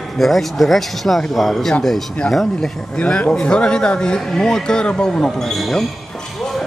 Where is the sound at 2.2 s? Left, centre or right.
Left; by 5.8 s centre.